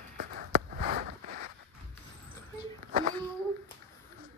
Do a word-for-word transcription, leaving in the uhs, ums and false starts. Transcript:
Thank you.